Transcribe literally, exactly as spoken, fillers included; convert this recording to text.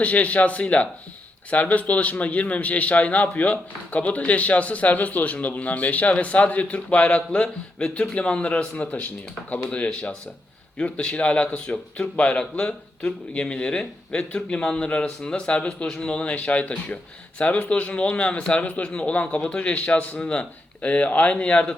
Eşyasıyla serbest dolaşıma girmemiş eşyayı ne yapıyor? Kabotaj eşyası serbest dolaşımda bulunan bir eşya ve sadece Türk bayraklı ve Türk limanları arasında taşınıyor. Kabotaj eşyası. Yurt dışı ile alakası yok. Türk bayraklı, Türk gemileri ve Türk limanları arasında serbest dolaşımda olan eşyayı taşıyor. Serbest dolaşımda olmayan ve serbest dolaşımda olan kabotaj eşyasını e, aynı yerde